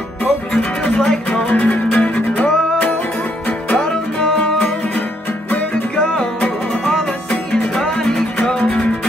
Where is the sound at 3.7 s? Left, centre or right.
Left.